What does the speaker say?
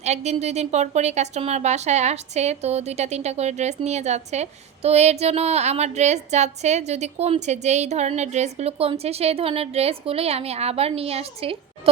একদিন দুই দিন পর পরই কাস্টমার বাসায় আসছে, তো দুইটা তিনটা করে ড্রেস নিয়ে যাচ্ছে। তো এর জন্য আমার ড্রেস যাচ্ছে, যদি কমছে, যেই ধরনের ড্রেসগুলো কমছে সেই ধরনের ড্রেসগুলোই আমি আবার নিয়ে আসছি। তো।